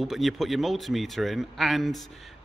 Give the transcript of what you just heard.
And you put your multimeter in and